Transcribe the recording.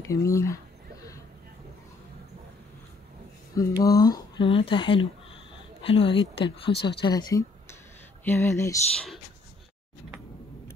جميلة. الله، لونتها حلو، حلوة جدا. 35، يا بلاش.